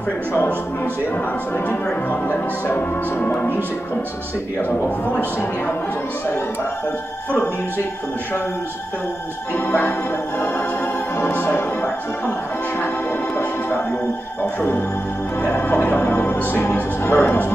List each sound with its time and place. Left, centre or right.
2.0 s speech: left
4.6 s speech: left
9.7 s speech: left
13.4 s speech: left
15.7 s speech: left